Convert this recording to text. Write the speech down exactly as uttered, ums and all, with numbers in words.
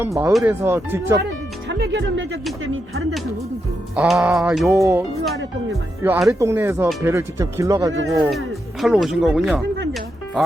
마을에서 직접 자매 결혼 맺었기 때문에 다른 데서 못 오지. 아, 요, 이 아래 동네만. 요 아래 동네에서 배를 직접 길러가지고 네. 팔러 오신 거군요. 생산자.